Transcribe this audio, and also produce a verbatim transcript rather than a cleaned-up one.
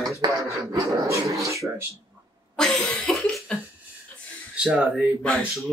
That's why it's a straight distraction. Shout out to everybody. Salute.